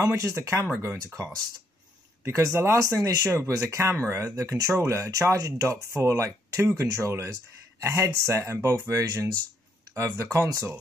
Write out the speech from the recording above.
How much is the camera going to cost? Because the last thing they showed was a camera, the controller, a charging dock for like two controllers, a headset, and both versions of the console.